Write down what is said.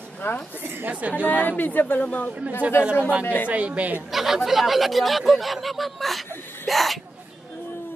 Ana minse falama gouvernement bɛ? Naxan falama Laginɛ gouvernement bɛ.